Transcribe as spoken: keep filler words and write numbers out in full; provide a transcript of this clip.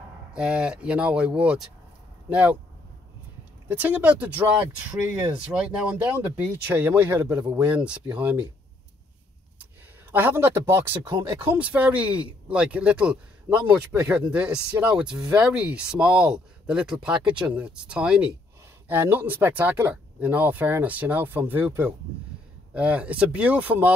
Uh, you know, I would. Now, the thing about the Drag three is, right now I'm down the beach here. You might hear a bit of a wind behind me. I haven't got the box it comes. It comes very, like, a little, not much bigger than this. You know, it's very small, the little packaging. It's tiny. And uh, nothing spectacular, in all fairness, you know, from Voopoo. Uh, it's a beautiful model.